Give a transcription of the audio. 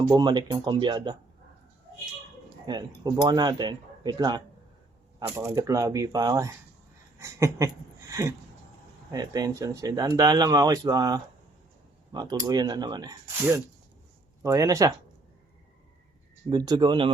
Bumalik yung kambyada. Ayan. Bubukan natin. Wait lang. Napakagat labi pa ako eh. Ay, attention siya. Dahan-dahan lang mga kuys, baka matuluyan na naman eh. Yun. O, ayan na siya. Good to go na.